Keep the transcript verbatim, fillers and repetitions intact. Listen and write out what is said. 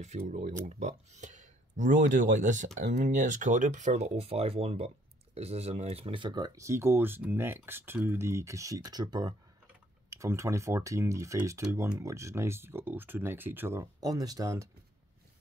Feel really old, but really do like this. I mean, yeah, it's cool. I do prefer the oh five one, but this is a nice minifigure. He goes next to the Kashyyyk Trooper from twenty fourteen, the Phase two one, which is nice. You got those two next to each other on the stand.